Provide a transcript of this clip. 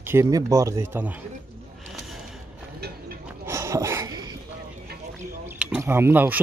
Кеми бар дейт ана. Мына ушу.